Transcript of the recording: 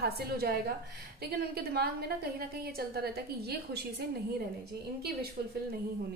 हासिल हो जाएगा, लेकिन उनके दिमाग में ना कहीं ना कहीं ये चलता रहता है कि ये खुशी से नहीं रहने चाहिए, इनकी विश फुलफिल नहीं होनी।